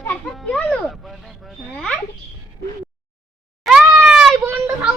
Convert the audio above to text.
Sir, কি হলো? হ্যাঁ, এই বন্ধ।